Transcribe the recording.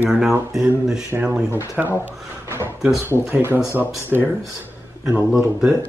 We are now in the Shanley Hotel. This will take us upstairs in a little bit.